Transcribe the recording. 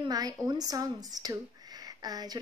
My own songs too.